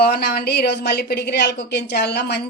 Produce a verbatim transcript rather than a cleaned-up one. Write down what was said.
బాగున్నామండి. ఈరోజు మళ్ళీ పిడికిరియాల కుకింగ్ ఛానల్లో మంచి.